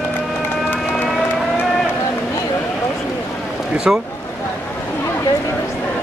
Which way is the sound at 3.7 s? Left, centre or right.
Centre.